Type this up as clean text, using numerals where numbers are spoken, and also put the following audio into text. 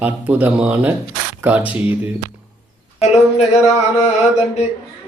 அற்புதமான காட்சி இது. நிகரான தண்டி.